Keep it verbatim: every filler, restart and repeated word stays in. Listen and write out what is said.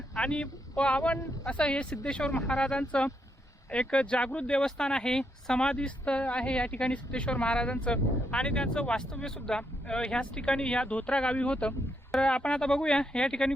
आणि पावन असं हे सिद्धेश्वर महाराजांचं एक जागृत देवस्थान आहे, समाधीस्थळ आहे या ठिकाणी सिद्धेश्वर महाराजांचं आणि त्यांचं वास्तव्यसुद्धा अ, ह्याच ठिकाणी ह्या धोत्रा गावी होतं. तर आपण आता बघूया या ठिकाणी.